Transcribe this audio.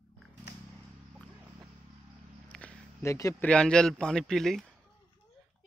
देखिए प्रियांजल पानी पी ली।